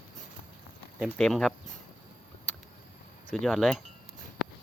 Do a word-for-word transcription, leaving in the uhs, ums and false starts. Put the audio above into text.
เต็มๆครับ สุดยอดเลย